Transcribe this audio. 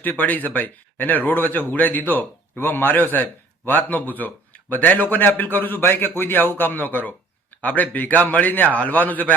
પડી છે ભાઈ, એને રોડ વચ્ચે હુડાઈ દીધો, એવો માર્યો સાહેબ, વાત ન પૂછો. બધા લોકોને અપીલ કરું છું ભાઈ કે કોઈ દી આવું કામ ન કરો. આપણે ભેગા મળીને હાલવાનું છે ભાઈ.